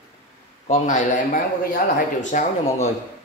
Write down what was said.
Con này là em bán với cái giá là 2,6 triệu nha mọi người.